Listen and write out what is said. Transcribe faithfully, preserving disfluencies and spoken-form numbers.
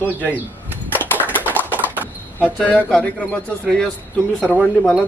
जय हिंद. आजच्या या कार्यक्रमाचं श्रेयस तुम्ही सर्वांनी मला.